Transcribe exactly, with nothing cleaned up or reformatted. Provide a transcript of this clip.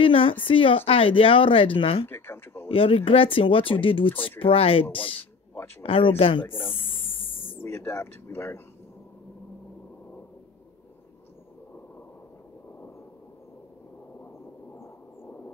Now, see your eye, they are all red now. You're regretting what you did with pride, arrogance. But, you know, we adapt, we learn.